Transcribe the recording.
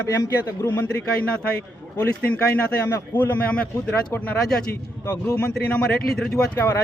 એમ કે ગૃહમંત્રી કાંઈ ના થાય, પોલીસથી કાંઈ ના થાય, અમે ખુદ રાજકોટના રાજા છીએ. તો ગૃહમંત્રીને અમારે એટલી જ રજૂઆત કે આવા.